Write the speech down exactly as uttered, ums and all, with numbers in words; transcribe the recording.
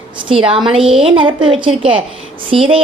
ஸ்ரீராமனையே நிரப்பி வச்சிருக்க. சீதை.